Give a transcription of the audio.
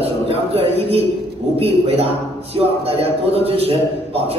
首张个人 EP《不必回答》，希望大家多多支持，保持。